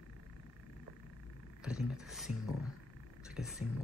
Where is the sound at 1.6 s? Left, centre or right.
Centre.